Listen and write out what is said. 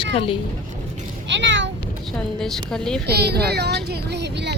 খালি সন্দেশখালি ফেরিঘাট। লঞ্চ এগুলো হেভি লাগে।